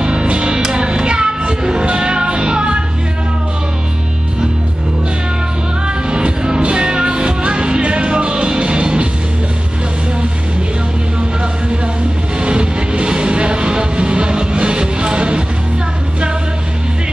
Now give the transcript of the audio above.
Got you where I want you. Where I want you, where I want you. You don't get no love, love.